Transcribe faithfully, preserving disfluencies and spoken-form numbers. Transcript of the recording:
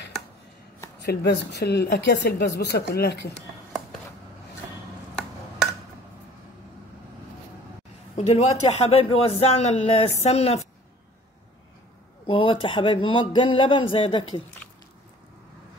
في البز... في الأكياس البسبوسه كلها كده. ودلوقتي يا حبايبي وزعنا السمنة، وهو يا حبايبي مجان لبن زي ده كده.